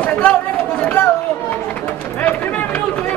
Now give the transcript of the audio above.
Concentrado, viejo, concentrado. El primer minuto.